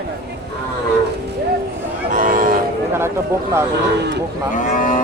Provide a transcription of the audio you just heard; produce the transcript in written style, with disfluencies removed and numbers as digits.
এখানে একটা বকনা গরু, বকনা।